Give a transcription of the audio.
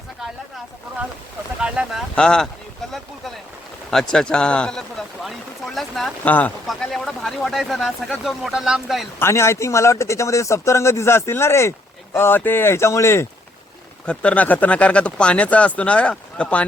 असं काढला ना, असं करून असं काढला ना हा हा आणि कलरफुल कलर. अच्छा अच्छा हा. कलरफुल असतो आणि इथून सोडलास ना, हा हा तो बघायला एवढा भारी वाटायचा ना, सगळ्यात जो मोठा लांब जाईल. आणि I think मला वाटतं त्याच्यामध्ये सप्तरंग दिसत असतील ना रे, ते ह्याच्यामुळे खतरनाक खतरनाक, कारण का तो पाण्याचा असतो ना, तर पाण्या.